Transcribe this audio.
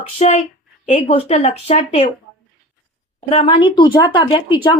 अक्षय, एक गोष्ट लक्षात ठेव, रमानी तुझ्या ताब्यात तिच्या.